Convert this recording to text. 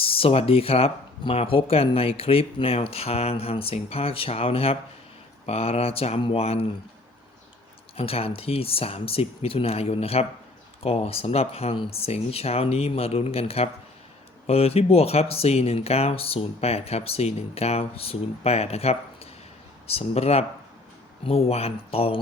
สวัสดีครับ มาพบกันในคลิปแนวทางฮั่งเส็งภาคเช้านะครับ ประจำวัน อังคารที่ 30 มิถุนายนนะครับ ก็สำหรับฮั่งเส็งเช้านี้มาลุ้นกันครับ เปิดที่บวกครับ 41908 ครับ 41908 นะครับ สำหรับ เมื่อวานตอง